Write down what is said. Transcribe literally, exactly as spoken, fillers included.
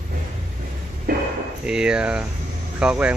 Thì kho của em.